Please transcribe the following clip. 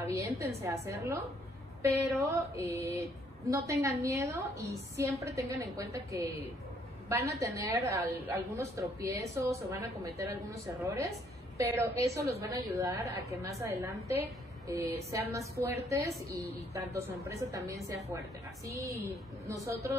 Aviéntense a hacerlo, pero no tengan miedo y siempre tengan en cuenta que van a tener algunos tropiezos o van a cometer algunos errores, pero eso los van a ayudar a que más adelante sean más fuertes y tanto su empresa también sea fuerte. Así nosotros.